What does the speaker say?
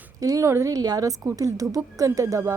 ಇಲ್ಲಿ ನೋಡಿದ್ರೆ ಇಲ್ಲಿ ಯಾರೋ ಸ್ಕೂಟಿಲಿ ಧುಬುಕ್ ಅಂತ ದಬಾ.